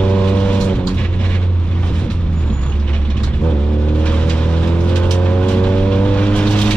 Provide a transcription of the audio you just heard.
(no speech)